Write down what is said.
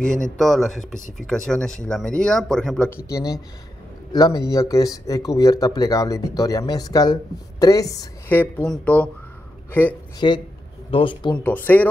Vienen todas las especificaciones y la medida. Por ejemplo, aquí tiene la medida que es cubierta plegable Vittoria Mezcal 3 G 2.0.